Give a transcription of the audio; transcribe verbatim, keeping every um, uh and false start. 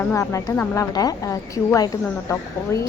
എന്ന് പറഞ്ഞിട്ട് നമ്മളവിടെ ക്യൂ ആയിട്ട് നിന്നിട്ടോ. കുറേ.